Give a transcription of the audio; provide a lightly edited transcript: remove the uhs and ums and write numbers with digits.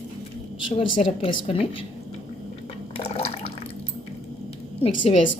Sugar syrup వేసుకొని mixie వేసుకు.